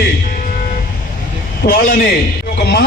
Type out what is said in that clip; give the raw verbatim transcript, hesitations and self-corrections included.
వాళ్ళని ఒక మహా.